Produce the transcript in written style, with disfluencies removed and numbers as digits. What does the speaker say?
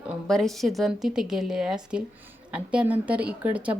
बरेचसे जण तिथे गेले असतील. आणि त्यानंतर इकडच्या.